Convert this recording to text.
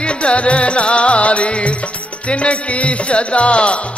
नर नारी, तिनकी सदा।